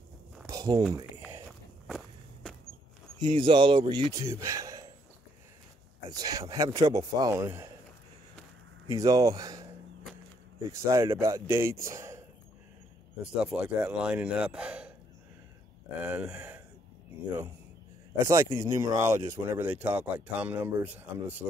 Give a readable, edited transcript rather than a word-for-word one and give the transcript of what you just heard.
Polny. He's all over YouTube. I'm having trouble following. He's all excited about dates and stuff like that lining up. And, you know, that's like these numerologists, whenever they talk like Tom numbers, I'm just